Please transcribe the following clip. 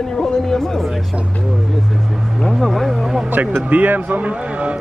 Check the DMs on me.